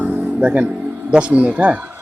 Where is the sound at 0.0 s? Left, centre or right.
Right.